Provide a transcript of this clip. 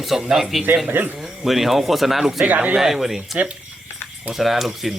สมได้พริก เซฟไปถึง มื้อนี้เขาโฆษณาลูกชิ้นทำไงมื้อนี้ เซฟ โฆษณาลูกชิ้น